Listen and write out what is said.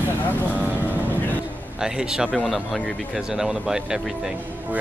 I hate shopping when I'm hungry because then I want to buy everything.